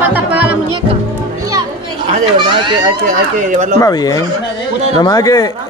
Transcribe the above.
Falta pegar la muñeca. Ah, de verdad hay que llevarlo. Va bien. Nomás que.